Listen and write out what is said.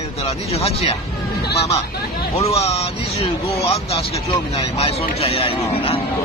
言うたら28や。まあまあ、俺は25アンダーしか興味ないマイソンチャイや言うてな。